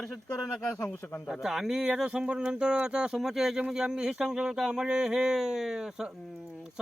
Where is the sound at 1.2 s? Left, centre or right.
Centre.